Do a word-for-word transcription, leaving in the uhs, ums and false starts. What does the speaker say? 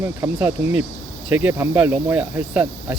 감사 독립, 재계 반발 넘어야 할 산.